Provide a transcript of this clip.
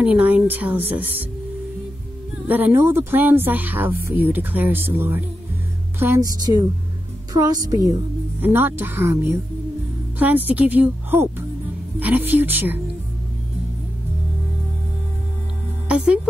29 tells us that I know the plans I have for you, declares the Lord. Plans to prosper you and not to harm you. Plans to give you hope and a future. I think